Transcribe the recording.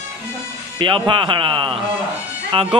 不要怕啦，阿公。